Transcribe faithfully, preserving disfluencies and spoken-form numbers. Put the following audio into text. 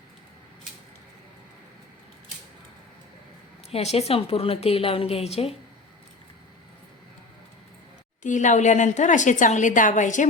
हे असे संपूर्ण तीळ लावून घ्यायचे. ती लावल्यानंतर असे चांगले दाबायचे.